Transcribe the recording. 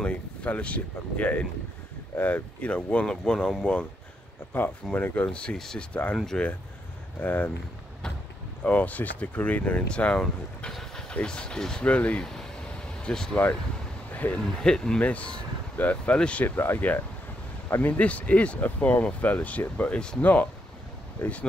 Fellowship I'm getting, you know, one on one, apart from when I go and see Sister Andrea or Sister Karina in town. It's really just like hit and miss fellowship that I get. I mean, this is a form of fellowship, but it's not.